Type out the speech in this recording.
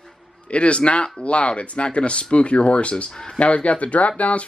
It is not loud. It's not going to spook your horses. Now we've got the drop downs.